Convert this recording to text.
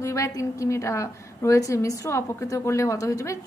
2/3 কিমি এটা রয়েছে মিশ্র, অপকৃত করলে কত হয়ে যাবে?